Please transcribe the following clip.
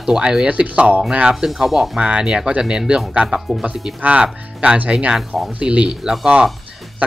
ตัว iOS 12 นะครับ ซึ่งเขาบอกมาเนี่ยก็จะเน้นเรื่องของการปรับปรุงประสิทธิภาพการใช้งานของ Siri แล้วก็